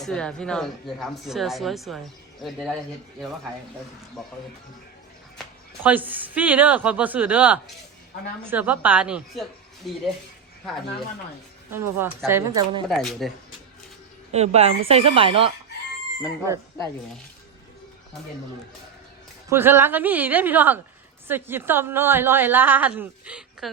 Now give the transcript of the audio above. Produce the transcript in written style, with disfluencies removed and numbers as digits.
เสื้อพี่น้อง อย่าถาม เสื้อสวยสวย เออเดี๋ยวเราจะเฮ็ดเดี๋ยวว่าขายเราบอกเขาเฮ็ด คอยฟรีเด้อคอยบ่ซื้อเด้อ เอาน้ำ เสื้อป้าปานี่ เสื้อดีเด้ผ้าดีเด้ มาหน่อย แม่นบ่พอใส่มันจังบ่ ก็ได้อยู่เด้ เออบางมันใส่สบายเนาะ มันก็ได้อยู่นะน้ำเย็นมาเลย พูดข้างหลังก็มีอีกเด้อพี่น้องสกินต้อมน้อย100 ล้านข้าง